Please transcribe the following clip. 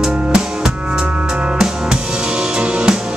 (no speech)